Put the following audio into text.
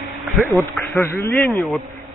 Вот, к сожалению, вот.